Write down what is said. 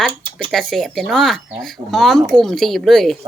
เป็นตาแซ่บแท้เนาะ หอมกรุ่ม หอมกรุ่มทีบเลย